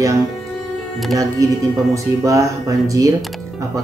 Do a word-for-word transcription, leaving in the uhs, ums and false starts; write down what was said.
Yang lagi ditimpa musibah banjir. Apa